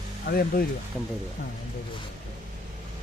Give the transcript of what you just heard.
അത് 80 രൂപ. 80 രൂപ. ആ, 80 രൂപ.